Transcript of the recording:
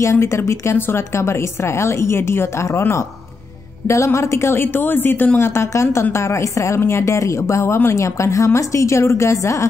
Yang diterbitkan surat kabar Israel Yediot Ahronot. Dalam artikel itu, Zitun mengatakan tentara Israel menyadari bahwa melenyapkan Hamas di jalur Gaza.